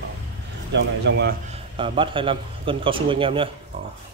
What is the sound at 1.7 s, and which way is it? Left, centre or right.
A man's voice, centre.